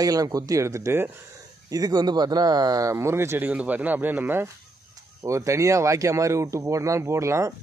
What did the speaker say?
எல்லாம் கொத்தி எடுத்துட்டு இதுக்கு வந்து பார்த்தோன்னா முருங்கை செடிக்கு வந்து பார்த்தீங்கன்னா அப்படியே நம்ம ஒரு தனியாக வாய்க்கா மாதிரி விட்டு போடனாலும் போடலாம்.